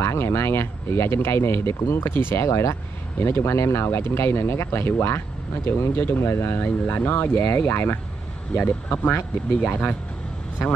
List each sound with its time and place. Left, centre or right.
0.0 s speech: left
2.0 s speech: left
2.4 s speech: left
3.2 s speech: left
3.4 s speech: left
4.4 s speech: left
7.0 s speech: left
7.4 s speech: left
8.5 s speech: left